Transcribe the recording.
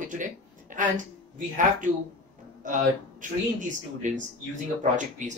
Today, and we have to train these students using a project-based.